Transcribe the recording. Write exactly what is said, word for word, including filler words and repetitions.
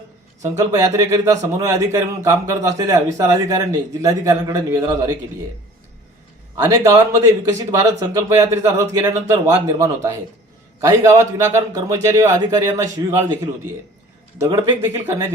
संकल्प यात्रेकरिता समन्वय अधिकारी म्हणून काम करत असलेल्या विस्तार अधिकाऱ्यांनी जिल्हाधिकाऱ्यांकडे निवेदनाद्वारे केली आहे. अनेक गावांमध्ये विकसित भारत संकल्प यात्रेचा रथ गेल्यानंतर वाद निर्माण होत आहेत. काही गावात विनाकारण कर्मचारी व अधिकारी यांना शिवीगाळ देखील होती आहे. दगडफेक देखील करण्यात.